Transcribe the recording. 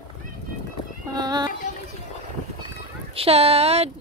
Shad.